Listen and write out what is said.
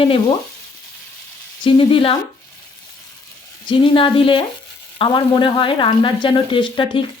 নেব। চিনি দিলাম। চিনি না দিলে আমার মনে হয় রান্নার যেন টেস্টটা ঠিক।